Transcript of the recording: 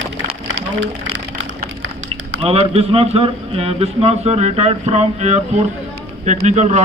Now, our Biswanath sir retired from Air Force Technical.